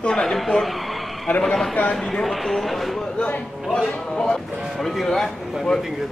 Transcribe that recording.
Tu nak jemput. Ada makan-makan, video foto. Meeting dulu eh. Meeting.